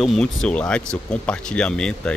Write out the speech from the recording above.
Muito seu like, seu compartilhamento aí.